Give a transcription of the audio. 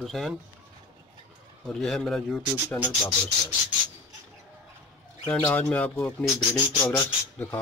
हुसैन और यह है मेरा YouTube channel Babar Hussain. Friend, आज मैं आपको अपनी ब्रीडिंग प्रोग्रेस दिखा।